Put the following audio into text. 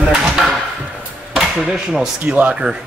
Traditional ski locker.